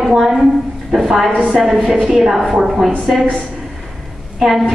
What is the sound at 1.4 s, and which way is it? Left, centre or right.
Speech, centre.